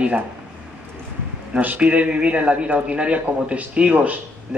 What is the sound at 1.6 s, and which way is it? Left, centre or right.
A man's voice, centre.